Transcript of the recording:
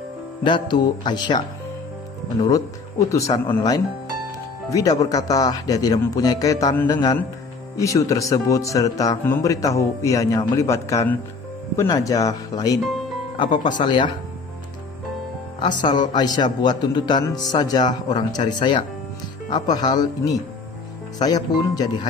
Datu Aisyah. Menurut utusan online, Vida berkata dia tidak mempunyai kaitan dengan isu tersebut serta memberitahu ianya melibatkan penaja lain. Apa pasal ya? Asal Aisyah buat tuntutan saja orang cari saya. Apa hal ini? Saya pun jadi.